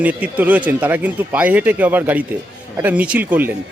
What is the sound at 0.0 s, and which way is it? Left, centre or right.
Speech, centre.